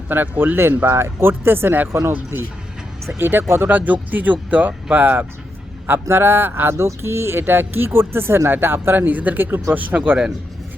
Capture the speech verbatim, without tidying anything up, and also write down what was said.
আপনারা করলেন বা করতেছেন এখনও অবধি, এটা কতটা যুক্তিযুক্ত বা আপনারা আদৌ কি এটা কি করতেছেন না, এটা আপনারা নিজেদেরকে একটু প্রশ্ন করেন।